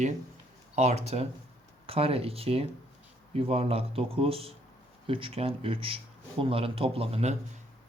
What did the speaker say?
Artı kare 2, yuvarlak 9, üçgen 3. Bunların toplamını.